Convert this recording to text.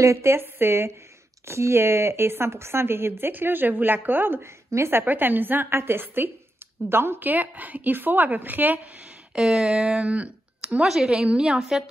Le test qui est 100% véridique, là, je vous l'accorde, mais ça peut être amusant à tester. Donc, il faut à peu près... Moi, j'ai mis en fait